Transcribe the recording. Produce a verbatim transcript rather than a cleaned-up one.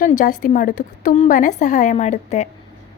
ಜಾಸ್ತಿ ಮಾಡೋದಕ್ಕೂ ತುಂಬಾ ಸಹಾಯ ಮಾಡುತ್ತೆ.